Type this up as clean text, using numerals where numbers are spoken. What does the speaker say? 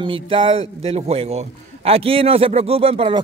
Mitad del juego. Aquí no se preocupen para los